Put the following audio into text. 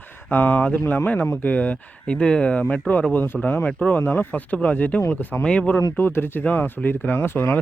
அதுவும் இல்லாமல் நமக்கு இது மெட்ரோ வரப்போகுதுன்னு சொல்கிறாங்க. மெட்ரோ வந்தாலும் ஃபஸ்ட்டு ப்ராஜெக்ட்டு உங்களுக்கு சமயபுரம் டு திருச்சி தான் சொல்லியிருக்கிறாங்க. ஸோ அதனால்.